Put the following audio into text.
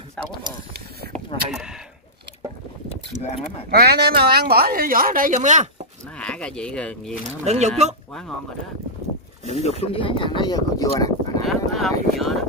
Sao quá rồi. Vừa ăn lắm à. Anh em nào ăn bỏ vỏ ở đây giùm nha. Nó hả ra vậy rồi gì nữa mà. Đừng dục chút. Quá ngon rồi đó. Đừng dục xuống dưới nha, nó còn dừa nè. Đó, không dừa đó.